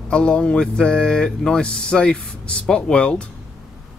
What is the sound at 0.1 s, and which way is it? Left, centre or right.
Speech, centre.